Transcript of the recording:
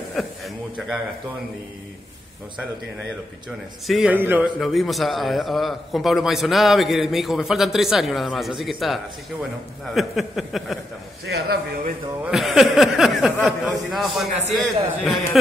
Hay mucha acá, Gastón y Gonzalo tienen ahí a los pichones. Sí, ahí lo vimos a Juan Pablo Maisonave, que me dijo, me faltan 3 años nada más, así que está. Así que bueno, nada, acá estamos. Llega rápido, Beto, bueno, rápido, si nada falta 3, llega ahí.